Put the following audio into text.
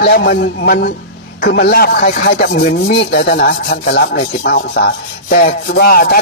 แล้วมันคือมันราบคล้ายๆจะเหมือนมีดเลยนะ ท่านก็รับใน 15 องศา แต่ว่าถ้า